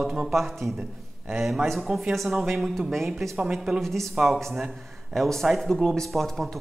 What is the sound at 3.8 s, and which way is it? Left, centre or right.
Speech, centre.